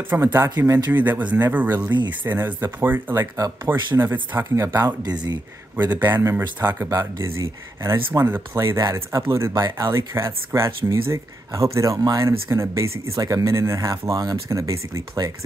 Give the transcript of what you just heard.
From a documentary that was never released, and it was like a portion of it's talking about Dizzy, where the band members talk about Dizzy, and I just wanted to play that. It's uploaded by Alley Cat Scratch Music. I hope they don't mind. I'm just gonna basically, it's like a minute and a half long. I'm just gonna basically play it because